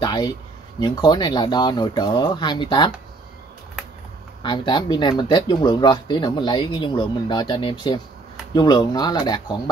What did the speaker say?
Tại những khối này là đo nội trở 28. 28 pin này mình test dung lượng rồi, tí nữa mình lấy cái dung lượng mình đo cho anh em xem. Dung lượng nó là đạt khoảng.